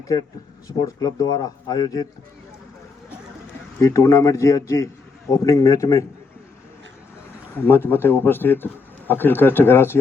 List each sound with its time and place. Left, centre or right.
0.7 s a man's voice: centre
3.8 s a man's voice: centre
7.6 s a man's voice: centre